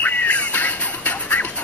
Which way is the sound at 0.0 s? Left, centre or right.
Left.